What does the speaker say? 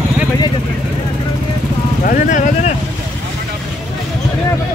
రాజనే.